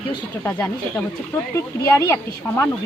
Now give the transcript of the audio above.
সূত্রটা জানি, সেটা হচ্ছে প্রত্যেক ক্রিয়ারই একটি সমান।